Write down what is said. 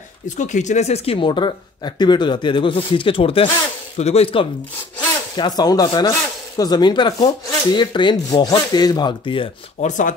इसको खींचने से इसकी मोटर एक्टिवेट हो जाती है। देखो इसको खींच के छोड़ते हैं तो देखो इसका क्या साउंड आता है ना। इसको ज़मीन पे रखो तो ये ट्रेन बहुत तेज़ भागती है। और साथ